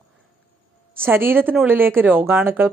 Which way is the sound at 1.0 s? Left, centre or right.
Centre.